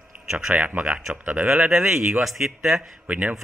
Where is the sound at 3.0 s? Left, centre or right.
Right.